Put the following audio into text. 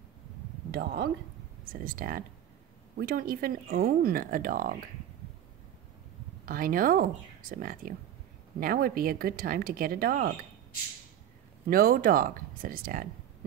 Dog? Said his dad. We don't even own a dog. I know, said Matthew. Now would be a good time to get a dog. No dog, said his dad.